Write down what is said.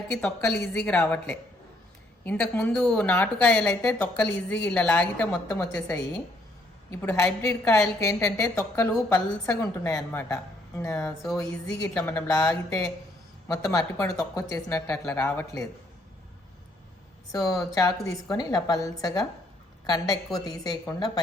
తొక్కలు ఈజీగా రావట్లే. ఇంతకుముందు నాటుకాయలు అయితే తొక్కలు ఈజీగా ఇలా లాగితే మొత్తం వచ్చేసాయి. ఇప్పుడు హైబ్రిడ్ కాయలకి ఏంటంటే తొక్కలు పల్సగా ఉంటున్నాయి అన్నమాట. సో ఈజీగా ఇట్లా మనం లాగితే మొత్తం అరటిపండు తొక్క వచ్చేసినట్టు అట్లా రావట్లేదు. సో చాకు తీసుకొని ఇలా పల్చగా కండ ఎక్కువ తీసేయకుండా.